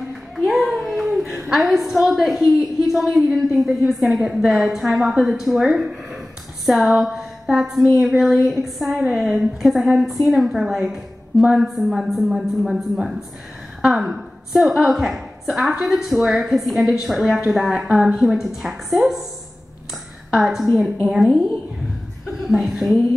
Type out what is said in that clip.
Yay! I was told that he told me he didn't think that he was going to get the time off of the tour. So that's me really excited because I hadn't seen him for like months and months and months and months and months. So after the tour, because he ended shortly after that, he went to Texas to be an Annie, my